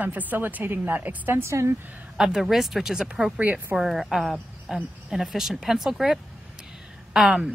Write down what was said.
I'm facilitating that extension of the wrist, which is appropriate for an efficient pencil grip.